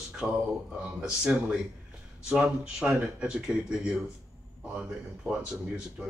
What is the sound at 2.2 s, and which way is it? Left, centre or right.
Speech, centre.